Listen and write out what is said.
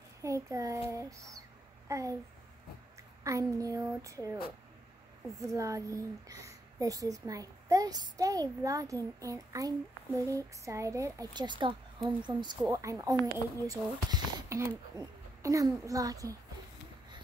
Hey guys, I'm new to vlogging. This is my first day vlogging and I'm really excited. I just got home from school. I'm only 8 years old and I'm vlogging.